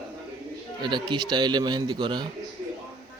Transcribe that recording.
এটা কি স্টাইলে মেহেন্দি করা।